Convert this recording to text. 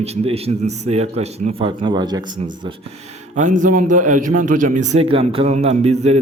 İçinde eşinizin size yaklaştığının farkına varacaksınızdır. Aynı zamanda Ercüment Hocam Instagram kanalından bizlere